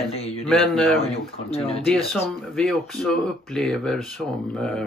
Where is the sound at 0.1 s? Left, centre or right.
Centre.